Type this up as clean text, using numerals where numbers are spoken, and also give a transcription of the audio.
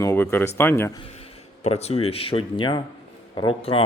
Використання, працює щодня, роками.